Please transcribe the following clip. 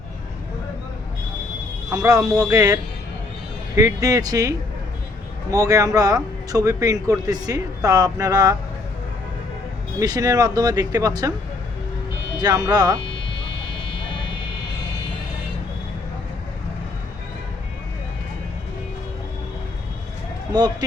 আমরা মগের হিট দিয়েছি, মগে আমরা ছবি প্রিন্ট করতেছি, তা আপনারা মেশিনের মাধ্যমে দেখতে পাচ্ছেন যে আমরা মগটি।